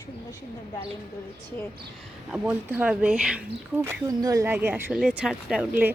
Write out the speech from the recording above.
সুন্দর সুন্দর ডালিম ধরেছে, বলতে হবে খুব সুন্দর লাগে আসলে ছাদটা উঠলে।